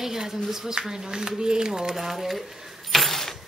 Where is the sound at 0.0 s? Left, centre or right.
Centre.